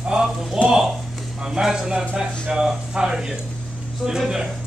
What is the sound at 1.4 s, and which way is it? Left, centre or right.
Speech, centre.